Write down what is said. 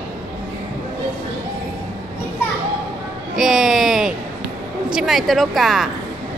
イエーイ。一枚取ろうか。